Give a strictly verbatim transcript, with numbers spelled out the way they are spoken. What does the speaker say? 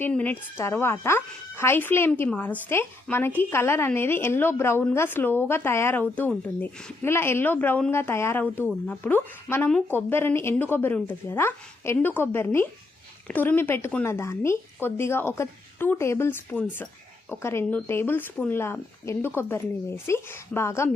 Minutes తర్వాత high ఫ్లేమ్కి మారుస్తే మనకి కలర్ అనేది ఎల్లో బ్రౌన్గా స్లోగా తయారవుతూ ఉంటుంది. ఇలా ఎల్లో బ్రౌన్గా తయారవుతూ ఉన్నప్పుడు మనము కొబ్బరిని, ఎండు కొబ్బరి ఉంటుంది కదా, ఎండు కొబ్బరిని తురిమి పెట్టుకున్న దాన్ని కొద్దిగా ఒక టూ టేబుల్ స్పూన్స్, ఒక రెండు టేబుల్ స్పూన్ల ఎండు కొబ్బరిని వేసి బాగా.